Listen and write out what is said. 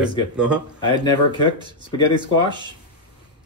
It's good. I had never cooked spaghetti squash.